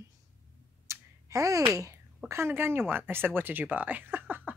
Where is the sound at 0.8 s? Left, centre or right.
Right.